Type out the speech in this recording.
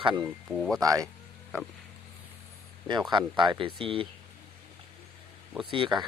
คั่นปูบ่ตายครับ แนวคั่นตายไปสี่ บ่สี่ก็